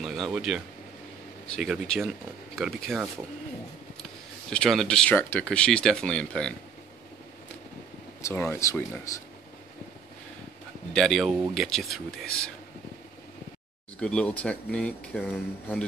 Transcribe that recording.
Like that, would you? So you gotta be gentle, you gotta be careful. Just trying to distract her because she's definitely in pain. It's alright, sweetness. Daddy will get you through this. It's a good little technique, handed.